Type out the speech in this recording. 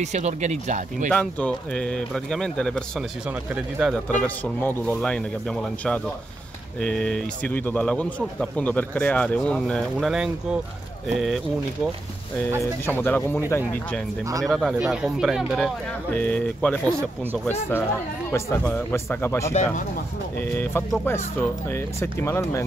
Vi siete organizzati? Intanto praticamente le persone si sono accreditate attraverso il modulo online che abbiamo lanciato, istituito dalla Consulta, appunto per creare un elenco unico diciamo della comunità indigente, in maniera tale da comprendere quale fosse appunto questa capacità. Fatto questo, settimanalmente